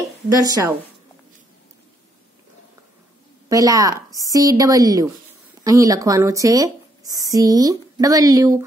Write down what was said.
દર્શાવો. પેલા CW અહીં લખવાનું છે, CW.